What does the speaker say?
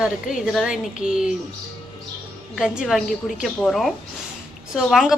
இருக்குது. இதில் தான் இன்றைக்கி கஞ்சி வாங்கி குடிக்க போகிறோம். ஸோ வாங்க.